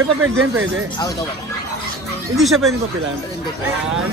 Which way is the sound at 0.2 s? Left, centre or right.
Right.